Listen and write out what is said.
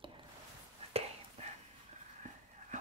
Okay, then.